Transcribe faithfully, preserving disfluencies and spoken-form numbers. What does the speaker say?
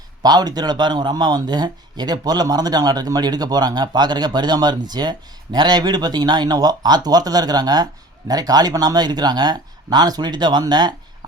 பாவடி தெருவில் பாருங்கள், ஒரு அம்மா வந்து எதோ பொருளை மறந்துட்டாங்களாட்டிருக்கு, மறுபடியும் எடுக்க போகிறாங்க. பார்க்குறக்கே பரிதாபமாக இருந்துச்சு. நிறைய வீடு பார்த்தீங்கன்னா இன்னும் ஓ ஆற்று ஓரத்தில் தான் இருக்கிறாங்க. நிறைய காலி பண்ணாமல் தான் இருக்கிறாங்க. நானும் சொல்லிட்டு தான் வந்தேன்.